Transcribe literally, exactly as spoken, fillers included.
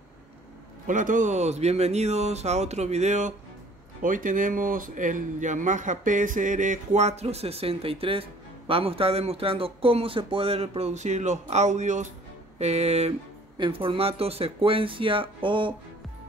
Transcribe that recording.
Hola a todos, bienvenidos a otro video. Hoy tenemos el Yamaha P S R cuatrocientos sesenta y tres. Vamos a estar demostrando cómo se puede reproducir los audios, eh, en formato secuencia o